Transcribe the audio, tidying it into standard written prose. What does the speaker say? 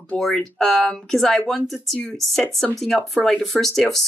Board because I wanted to set something up for like the first day of